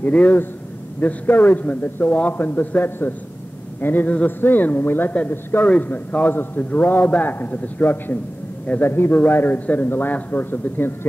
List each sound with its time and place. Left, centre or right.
0.0 s a man's voice: left
5.7 s a man's voice: left